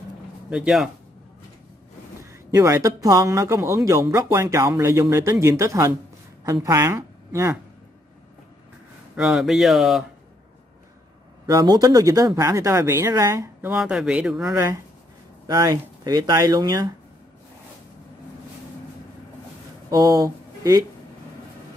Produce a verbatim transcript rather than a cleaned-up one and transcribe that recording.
Được chưa? Như vậy tích phân nó có một ứng dụng rất quan trọng là dùng để tính diện tích hình hình phẳng nha. Rồi bây giờ rồi muốn tính được diện tích hình phẳng thì ta phải vẽ nó ra, đúng không? Ta phải vẽ được nó ra. Đây, thầy vẽ tay luôn nhá. O X.